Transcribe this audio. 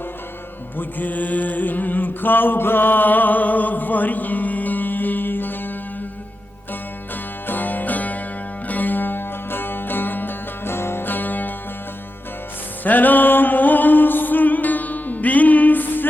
Bugün kavga var yine. Selam olsun bin.